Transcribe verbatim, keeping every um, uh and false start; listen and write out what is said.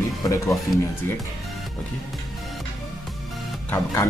Pandan ke w ap filme an dirèk. Ok. Kamera.